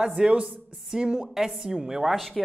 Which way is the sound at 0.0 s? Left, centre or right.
Right.